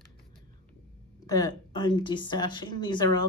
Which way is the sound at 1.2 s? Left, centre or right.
Centre.